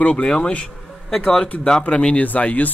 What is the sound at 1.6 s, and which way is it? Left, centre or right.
Speech, left.